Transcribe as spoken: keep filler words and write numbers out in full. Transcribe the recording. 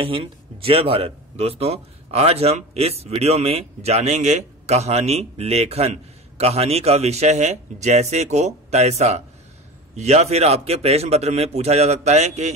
हिंद, जय भारत। दोस्तों, आज हम इस वीडियो में जानेंगे कहानी लेखन। कहानी का विषय है जैसे को तैसा, या फिर आपके प्रश्न पत्र में पूछा जा सकता है कि।